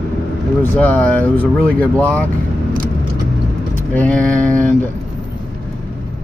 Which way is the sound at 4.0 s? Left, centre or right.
Centre.